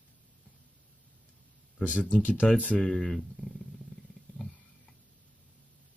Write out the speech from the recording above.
То есть это не китайцы.